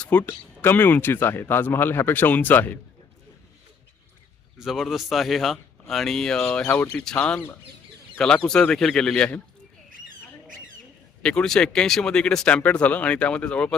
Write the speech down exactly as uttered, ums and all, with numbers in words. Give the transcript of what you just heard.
फूट कमी उंचीचा आहे. ताजमहाल ह्यापेक्षा उंच आहे. जबरदस्त आहे हा आणि अ, ह्यावरती छान कलाकुसर देखील केलेली आहे. एकोणीसशे एक्क्याऐंशीमध्ये इकडे स्टॅम्पेड झालं आणि त्यामध्ये जवळपास.